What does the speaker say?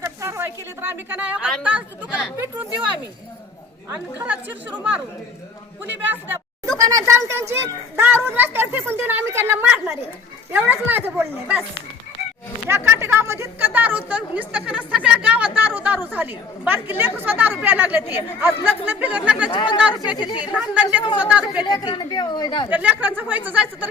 कारवाई केली तर आम्ही का नाही तास दुकानात पेटवून देऊ आम्ही आणि घरात शिरशिरू मारू, कुणी बी असू द्या. दुकानात जाऊन त्यांची दारू रस्त्यावर फेकून देऊन आम्ही त्यांना मारणार आहे, एवढंच माझं बोलणं आहे, बस. ह्या काटेगावमध्ये इतकं दारू तर नुसतं खरं सगळ्या गावात दारू दारू झाली. बारकी लेकरं सुद्धा दारू प्यायला लागले ती. आज लग्न बिगर लग्नाची पण दारू प्यायची ती, लहान लहान लेकरं सुद्धा दारू प्यायची ती. त्या लेकरांचं व्हायचं जायचं तर.